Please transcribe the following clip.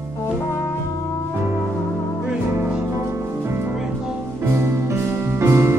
Bridge. Bridge.